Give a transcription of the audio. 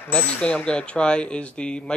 Next thing I'm going to try is the